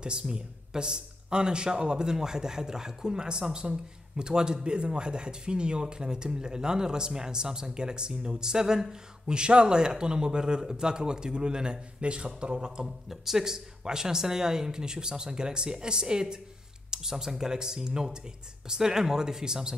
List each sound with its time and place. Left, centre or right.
0.0 s speech: right
12.8 s speech: centre